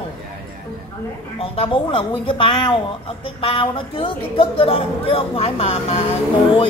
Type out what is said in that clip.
Còn ta bú là nguyên cái bao nó chứa cái cứt đó đó, chứ không phải mà cùi.